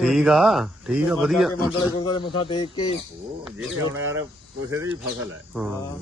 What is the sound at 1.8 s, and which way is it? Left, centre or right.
Speech, centre.